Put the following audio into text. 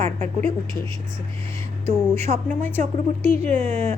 বারবার করে উঠে এসেছে। তো স্বপ্নময় চক্রবর্তীর।